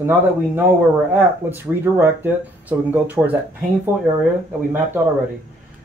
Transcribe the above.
So now that we know where we're at, let's redirect it so we can go towards that painful area that we mapped out already.